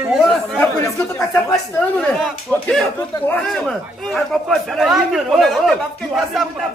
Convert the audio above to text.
Porra, é por isso que tu tá se afastando, né? Porque é muito forte, mano. Aí qual foi? Peraí, mano. Ô, não abre muita.